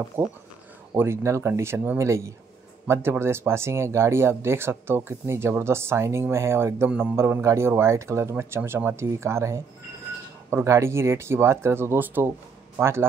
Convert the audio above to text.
आपको original condition में मिलेगी। मध्य प्रदेश पासिंग है गाड़ी, आप देख सकते हो कितनी ज़बरदस्त शाइनिंग में है और एकदम नंबर 1 गाड़ी और वाइट कलर में चमचमाती हुई कार है। और गाड़ी की रेट की बात करें तो दोस्तों 5 लाख।